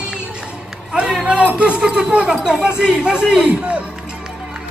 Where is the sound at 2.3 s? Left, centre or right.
Centre.